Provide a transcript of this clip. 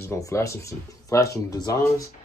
Just gonna flash some designs.